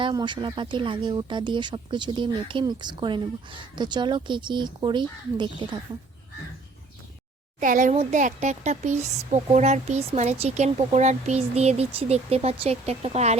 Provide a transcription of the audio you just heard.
মশলাপাতি লাগে ওটা দিয়ে সব কিছু দিয়ে মেখে মিক্স করে নেব। তো চলো কী কী করি দেখতে থাকো। তেলের মধ্যে একটা একটা পিস পকোড়ার পিস, মানে চিকেন পকোড়ার পিস দিয়ে দিচ্ছি, দেখতে পাচ্ছ একটা একটা করে। আর